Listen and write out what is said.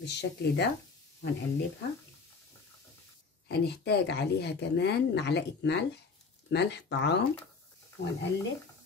بالشكل ده وهنقلبها. هنحتاج عليها كمان معلقة ملح طعام، ونقلب.